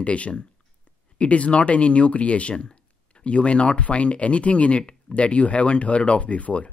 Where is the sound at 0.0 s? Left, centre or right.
Left.